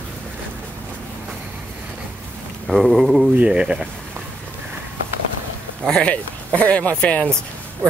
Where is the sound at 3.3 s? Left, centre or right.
Centre.